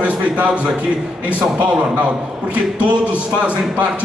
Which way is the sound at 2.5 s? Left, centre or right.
Right.